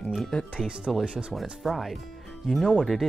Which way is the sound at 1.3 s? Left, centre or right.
Centre.